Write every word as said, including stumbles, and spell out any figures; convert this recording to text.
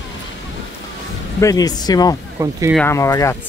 Benissimo, continuiamo ragazzi.